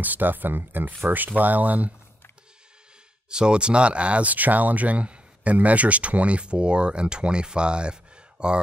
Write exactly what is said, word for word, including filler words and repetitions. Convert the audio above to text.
Stuff in, in first violin. So it's not as challenging. And measures twenty-four and twenty-five are